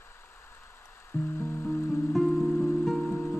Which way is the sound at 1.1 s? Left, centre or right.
Left.